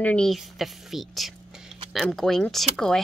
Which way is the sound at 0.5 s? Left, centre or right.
Centre.